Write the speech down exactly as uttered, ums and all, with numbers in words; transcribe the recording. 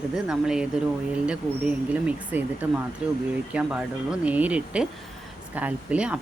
ഇത് നമ്മൾ ഏതൊരു ഓയിലിന്റെ കൂടെയെങ്കിലും മിക്സ് ചെയ്തിട്ട് മാത്രമേ ഉപയോഗിക്കാൻ പാടുള്ളൂ. നേരിട്ട് സ്കാൽപ്പിൽ.